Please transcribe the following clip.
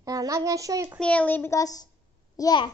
And I'm not gonna show you clearly because, yeah.